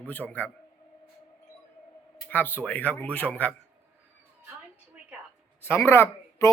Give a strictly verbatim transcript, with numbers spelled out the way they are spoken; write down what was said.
คุณผู้ชมครับ ภาพสวยครับคุณผู้ชมครับ สำหรับโปร